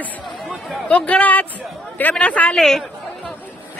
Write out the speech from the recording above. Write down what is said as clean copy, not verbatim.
Congrats! Di kami nasali.